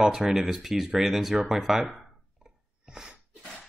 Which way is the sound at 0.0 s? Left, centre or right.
Centre.